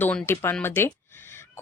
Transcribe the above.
2 टिपांमध्ये.